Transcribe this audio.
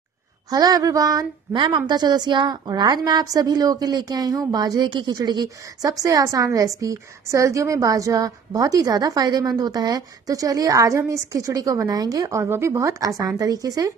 Hello everyone, मैं ममता चौरसिया और आज मैं आप सभी लोगों के लेके आई हूँ बाजरे की खिचड़ी की सबसे आसान रेसिपी। सर्दियों में बाजरा बहुत ही ज़्यादा फायदेमंद होता है, तो चलिए आज हम इस खिचड़ी को बनाएंगे और वो भी बहुत आसान तरीके से।